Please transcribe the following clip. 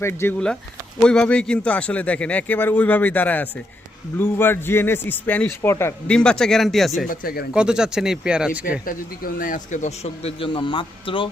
যেগুলা ওইভাবেই কিন্তু আসলে দেখেন একেবারে ওইভাবেই দাঁড়ায় আছে। ব্লুবার জিএনএস স্প্যানিশ পটার, ডিম বাচ্চা গ্যারান্টি আছে। ডিম বাচ্চা guarantee। কত চাচ্ছেন এই পেয়ার আজকে? এই পেয়ারটা যদি কেউ নেয় আজকে দর্শকদের জন্য মাত্র